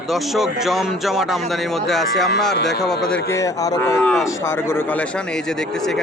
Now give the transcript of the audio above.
দর্শক, জমজমাট আমদানির মধ্যে আছে আমরা, আর দেখাবো আপনাদেরকে আরো কয়েকটা ষাঁড় গরুর কালেকশন। এই যে দেখতেছি।